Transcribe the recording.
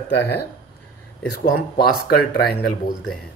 है, इसको हम पास्कल ट्रायंगल बोलते हैं।